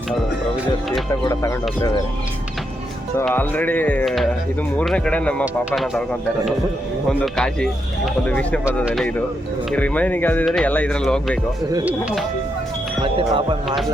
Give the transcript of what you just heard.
ಹೌದು, ಪ್ರಭುಜಿ ತೀರ್ಥ ಕೂಡ ತಗೊಂಡು ಹೋಗ್ತಾ ಇದ್ದಾರೆ. ಸೊ ಆಲ್ರೆಡಿ ಇದು ಮೂರನೇ ಕಡೆ ನಮ್ಮ ಪಾಪನ ತೊಳ್ಕೊಂತ ಇರೋದು. ಒಂದು ಕಾಶಿ, ಒಂದು ವಿಷ್ಣು ಪದದಲ್ಲಿ, ಇದು ರಿಮೈನಿಂಗ್ ಯಾವ್ದಿದ್ರೆ ಎಲ್ಲ ಇದ್ರಲ್ಲಿ ಹೋಗ್ಬೇಕು. ಮತ್ತೆ ಪಾಪ.